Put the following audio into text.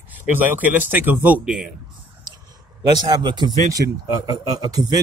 It was like, okay, let's take a vote then. Let's have a convention, a convention.